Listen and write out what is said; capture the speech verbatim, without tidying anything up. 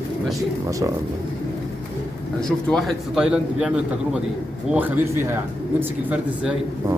ماشي. ما شاء الله. أنا شفت واحد في تايلاند بيعمل التجربة دي وهو خبير فيها يعني. نمسك الفرد إزاي؟ آه.